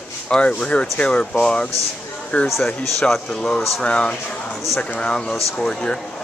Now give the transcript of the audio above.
All right, we're here with Taylor Boggs. Appears that he shot the lowest round, the second round, low score here.